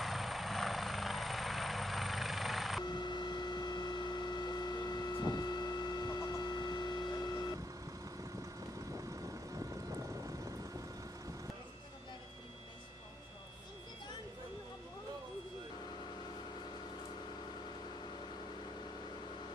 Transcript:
(no speech)